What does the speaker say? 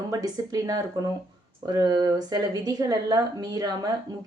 ரொம்ப டிசிப்ளினாக இருக்கணும். ஒரு சில விதிகளெல்லாம் மீறாமல்.